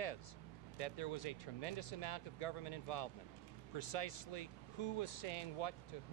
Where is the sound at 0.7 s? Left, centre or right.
Left.